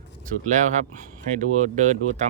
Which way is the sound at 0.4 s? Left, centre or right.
Right.